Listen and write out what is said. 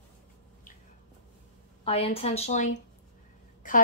I intentionally cut